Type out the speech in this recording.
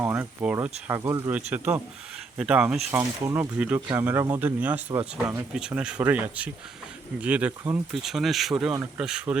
অনেক বড় ছাগল রয়েছে, তো এটা আমি সম্পূর্ণ ভিডিও ক্যামেরার মধ্যে নিয়ে আসতে পারছি না, আমি পিছনে সরে যাচ্ছি। গিয়ে দেখুন, পিছনে সরে অনেকটা সরে।